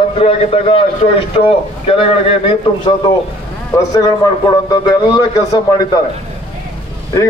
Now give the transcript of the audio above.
ಮಂತ್ರಿ ಆಗಿದ್ದಾಗ ಅಷ್ಟೋ ಇಷ್ಟೋ ಕೆರೆಗಳಿಗೆ ನೀರು ತುಂಬಿಸೋದು, ರಸ್ತೆಗಳು ಮಾಡಿಕೊಡುವಂಥದ್ದು ಎಲ್ಲ ಕೆಲಸ ಮಾಡಿದ್ದಾರೆ. ಈಗ.